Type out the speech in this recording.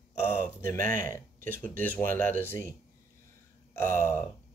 of demand, just with this one letter Z.